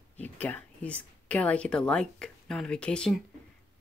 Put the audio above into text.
You gotta like hit the like notification.